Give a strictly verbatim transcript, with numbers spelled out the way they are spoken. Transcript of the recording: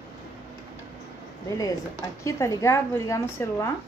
Beleza. Aqui tá ligado, vou ligar no celular.